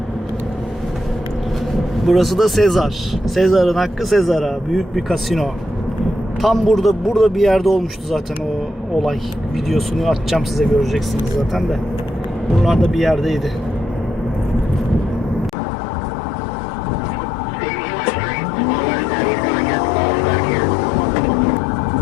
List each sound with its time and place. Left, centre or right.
2.0 s a man's voice: centre
9.6 s a man's voice: centre
12.8 s a man's voice: centre